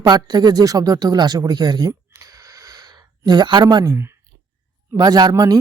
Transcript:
পাঠ থেকে যে শব্দ অর্থগুলো আসে পরীক্ষায় আর কি, যে আর্মানি বা জার্মানি।